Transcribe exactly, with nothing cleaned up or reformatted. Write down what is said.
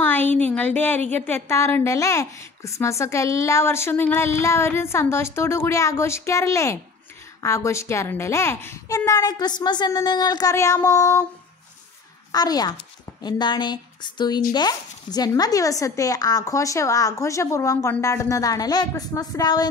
നിങ്ങളുടെ അരികത്ത് എത്താറുണ്ട് അല്ലേ? ക്രിസ്മസ് ഒക്കെ എല്ലാ വർഷവും നിങ്ങളെല്ലാവരും സന്തോഷത്തോടു കൂടി ആഘോഷിക്കാറില്ലേ? ആഘോഷിക്കാറുണ്ട് അല്ലേ? എന്താണ് ക്രിസ്മസ് എന്ന് നിങ്ങൾക്കറിയാമോ? അറിയാം. എന്താണ്? ക്രിസ്തുവിന്റെ ജന്മദിവസത്തെ ആഘോഷ ആഘോഷപൂർവ്വം കൊണ്ടാടുന്നതാണ് അല്ലേ ക്രിസ്മസ് രാവ്.